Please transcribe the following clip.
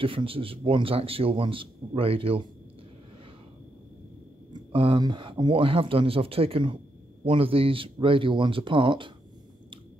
Difference is one's axial, one's radial. And what I have done is I've taken one of these radial ones apart.